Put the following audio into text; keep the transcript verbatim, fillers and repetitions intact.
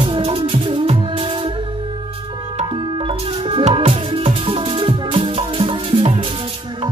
Berjuang.